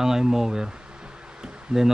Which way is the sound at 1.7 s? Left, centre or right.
Centre.